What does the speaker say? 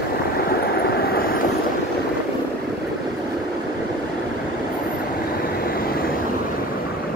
(no speech)